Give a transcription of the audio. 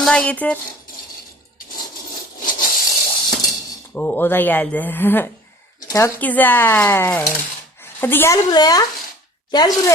Daha getir. O da geldi. Çok güzel. Hadi gel buraya. Gel buraya.